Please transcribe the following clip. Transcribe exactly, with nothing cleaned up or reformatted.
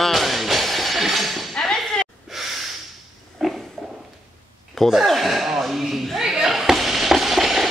Nice. I missed it. Pull that shit. Oh, easy. There you go.